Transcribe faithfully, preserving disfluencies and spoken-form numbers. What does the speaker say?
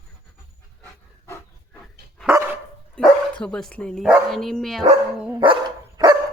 इथं बसलेली आणि म्याव.